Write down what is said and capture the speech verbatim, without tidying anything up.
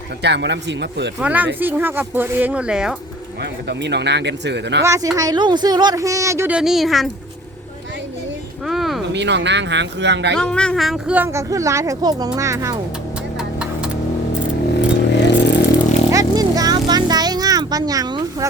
ต้องจ้างหมอลำซิ่งมาเปิด หมอลำซิ่งเฮาก็เปิดเองหมดแล้ว มันก็ต้องมีน้องนางแดนเซอร์ตัวเนาะ ว่าสิให้ลุงซื้อรถแห่อยู่เดี๋ยวนี้หันอืม ต้องมีน้องนางหางเครื่องได้ น้องนั่งหางเครื่องก็ขึ้นหลายไถโคกน้องหน้าเฮาแอดมินก็เอาปันใดงามปันหยังแล้ว